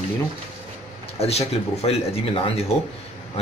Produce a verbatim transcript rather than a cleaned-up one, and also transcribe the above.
عاملينه. ادي شكل ال profile القديم اللي عندي اهو.